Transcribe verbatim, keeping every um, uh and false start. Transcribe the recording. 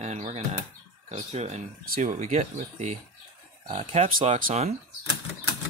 And we're gonna go through and see what we get with the uh, caps locks on.